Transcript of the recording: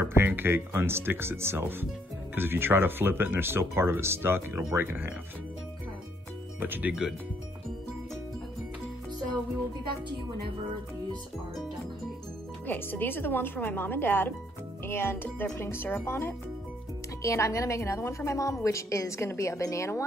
Pancake unsticks itself, because if you try to flip it and there's still part of it stuck, it'll break in half. Okay. But you did good. So we will be back to you whenever these are done cooking. Okay, so these are the ones for my mom and dad, and they're putting syrup on it. And I'm gonna make another one for my mom, which is gonna be a banana one.